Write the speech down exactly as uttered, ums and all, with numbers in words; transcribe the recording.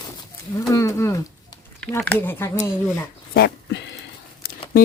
อืมอืมอืมน่าคิดให้คักแน่อยู่น่ะ แซ่บ